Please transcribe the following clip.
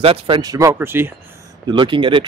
That's French democracy. You're looking at it.